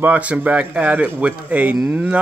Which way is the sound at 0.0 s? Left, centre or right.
Centre.